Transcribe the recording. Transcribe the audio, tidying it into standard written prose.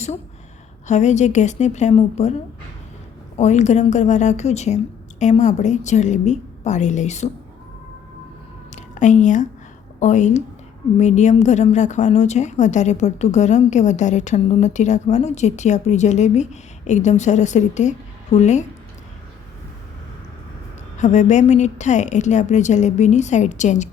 હવે જે ગેસની ફ્લેમ ઉપર ઓઇલ ગરમ કરવા રાખ્યું છે એમાં આપણે જલેબી પાડી લઈશું. અહીંયા ઓઇલ મીડિયમ ગરમ રાખવાનો છે, વધારે પડતું ગરમ કે વધારે ઠંડુ નથી રાખવાનું, જેથી આપણી જલેબી એકદમ સરસ રીતે ફૂલે. હવે 2 મિનિટ થાય એટલે આપણે જલેબીની સાઈડ ચેન્જ.